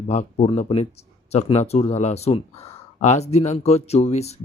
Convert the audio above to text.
भाग पूर्णपणे चकणाचूर झाला असून आज दिनांक 24.